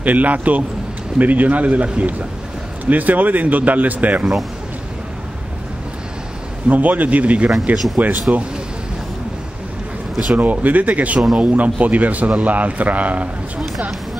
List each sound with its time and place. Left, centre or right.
0.0 s speech: right
6.7 s speech: right
7.7 s speech: centre
8.0 s speech: right
10.3 s speech: right